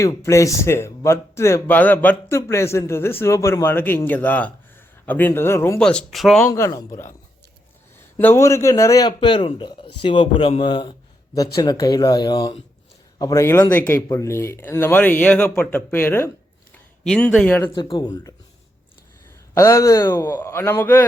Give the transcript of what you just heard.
Place, பர்த்து பிளேஸுன்றது சிவபெருமானுக்கு இங்கே தான் அப்படின்றத ரொம்ப ஸ்ட்ராங்காக நம்புகிறாங்க. இந்த ஊருக்கு நிறையா பேர் உண்டு. சிவபுரம், தட்சிண கைலாயம், அப்புறம் இலந்தை கைப்பள்ளி, இந்த மாதிரி ஏகப்பட்ட பேர் இந்த இடத்துக்கு உண்டு. அதாவது நமக்கு